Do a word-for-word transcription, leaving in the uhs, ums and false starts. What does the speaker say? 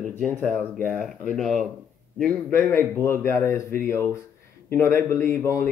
The Gentiles guy. And uh, you, they make bugged out ass videos. You know, they believe only.